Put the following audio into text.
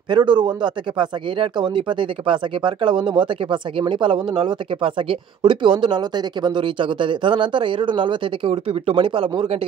ಪೆರ್ಡೂರು 1:10ಕ್ಕೆ ಪಾಸಾಗಿ, ಹಿರಿಯಡ್ಕ 1:25ಕ್ಕೆ ಪಾಸಾಗಿ, ಪರ್ಕಳ 1:30ಕ್ಕೆ ಪಾಸಾಗಿ, ಮಣಿಪಾಲ 1:40ಕ್ಕೆ ಪಾಸಾಗಿ, ಉಡುಪಿ 1:45ಕ್ಕೆ ಬಂದು ರೀಚ್ ಆಗುತ್ತದೆ. ತದನಂತರ 2:45ಕ್ಕೆ ಉಡುಪಿ ಬಿಟ್ಟು ಮಣಿಪಾಲ 3 ಗಂಟೆಗೆ.